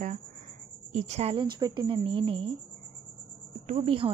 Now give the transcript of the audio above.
ఈ ఛాలెంజ్ పెట్టిన నేనే, టు బి.